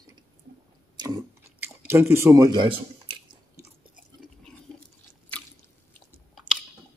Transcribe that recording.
Thank you so much, guys.